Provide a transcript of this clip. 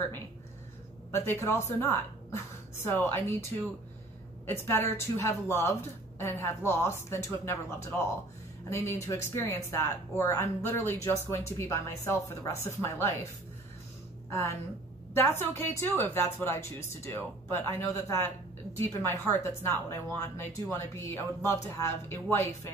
Hurt me, but they could also not. So it's better to have loved and have lost than to have never loved at all. And I need to experience that, or I'm literally just going to be by myself for the rest of my life. And that's okay too, if that's what I choose to do. But I know that deep in my heart, that's not what I want. And I do want to be, I would love to have a wife.